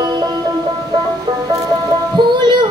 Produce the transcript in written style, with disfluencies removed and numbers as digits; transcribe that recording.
ফুল।